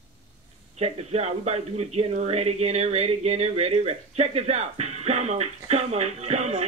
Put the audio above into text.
Check this out. We about to do this getting ready, getting ready, getting ready, ready. Check this out. Come on, come on, come on.